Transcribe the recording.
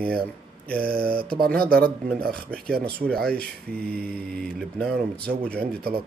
طبعا هذا رد من أخ بيحكي: أنا سوري عايش في لبنان ومتزوج، عندي ثلاث.